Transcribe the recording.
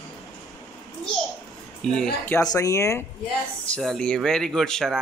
ये क्या सही है? यस। चलिए, वेरी गुड शना।